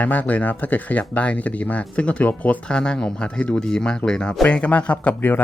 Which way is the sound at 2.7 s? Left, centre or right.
Centre.